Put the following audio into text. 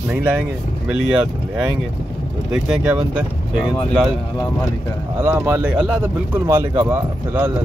नहीं लाएंगे, मिल गया तो ले आएंगे, तो देखते हैं क्या बनता है। लेकिन फिलहाल अल्लाह मालिक है, अल्लाह मालिक, अल्लाह तो बिल्कुल मालिक है। फिलहाल।